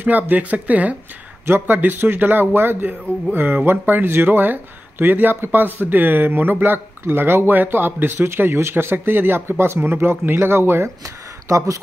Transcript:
में आप देख सकते हैं जो आपका डिश स्विच डला हुआ है 1.0 है। तो यदि आपके पास मोनोब्लॉक लगा हुआ है तो आप डिश स्विच का यूज कर सकते हैं। यदि आपके पास मोनोब्लॉक नहीं लगा हुआ है तो आप उसको